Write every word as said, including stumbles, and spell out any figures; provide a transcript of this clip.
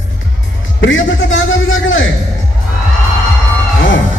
പ്രിയപ്പെട്ട മാതാപിതാക്കളെ, ആ.